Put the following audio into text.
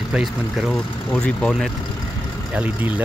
Replacement grill, Aussie bonnet, LED.